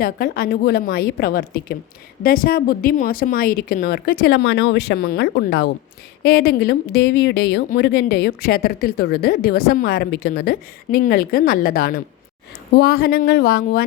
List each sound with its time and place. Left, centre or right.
0.0 s a woman's voice: left